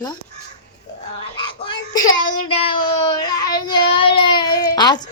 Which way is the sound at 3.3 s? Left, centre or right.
Centre.